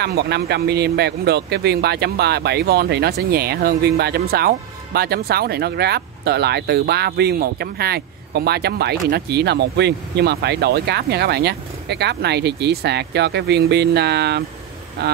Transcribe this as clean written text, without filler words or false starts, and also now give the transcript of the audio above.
Hoặc 500 mAh cũng được. Cái viên 3.7V thì nó sẽ nhẹ hơn viên 3.6. 3.6 thì nó ráp lại từ 3 viên 1.2, còn 3.7 thì nó chỉ là một viên, nhưng mà phải đổi cáp nha các bạn nhé. Cái cáp này thì chỉ sạc cho cái viên pin.